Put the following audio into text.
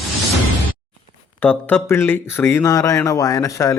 തത്തപ്പിള്ളി ശ്രീനാരായണ വായനശാല.